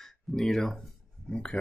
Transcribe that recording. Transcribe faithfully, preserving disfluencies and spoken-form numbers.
Neato. Okay.